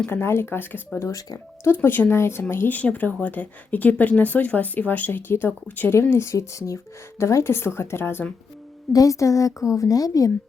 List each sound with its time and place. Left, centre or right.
0.1 s speech: left
0.9 s a woman's voice: left
1.6 s speech: left
8.9 s a woman's voice: left